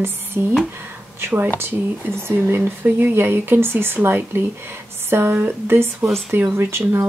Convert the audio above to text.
See, try to zoom in for you. Yeah, you can see slightly. So this was the original.